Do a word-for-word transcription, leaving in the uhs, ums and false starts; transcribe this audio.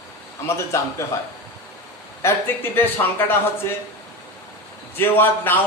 আমাদের জানতে হয়। অ্যাডজেক্টিভের সংজ্ঞাটা হচ্ছে যে ওয়ার্ড নাউন।